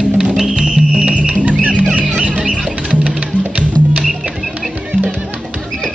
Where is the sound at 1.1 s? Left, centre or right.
Right.